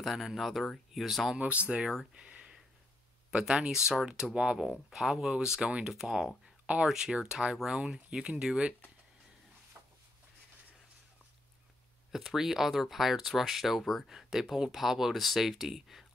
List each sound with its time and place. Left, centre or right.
0.0 s speech: centre
1.3 s speech: right
1.8 s speech: centre
2.2 s a sound: right
3.3 s speech: centre
12.1 s speech: centre